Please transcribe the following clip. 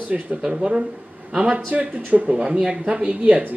শ্রেষ্ঠতর, বরং আমার চেয়েও একটু ছোট, আমি এক ধাপ এগিয়ে আছি।